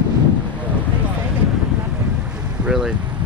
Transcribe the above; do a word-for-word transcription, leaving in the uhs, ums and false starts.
Really?